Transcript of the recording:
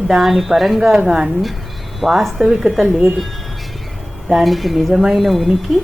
దాని పరంగా కానీ వాస్తవికత లేదు. దానికి నిజమైన ఉనికి.